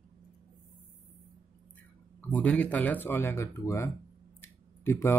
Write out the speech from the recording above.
Kemudian kita lihat soal yang kedua. Di bawah